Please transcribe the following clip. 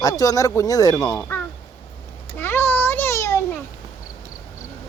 അച്ചു അന്നേരം കുഞ്ഞു തരുന്നോ? ഞാൻ ഓടി വരുന്നേ.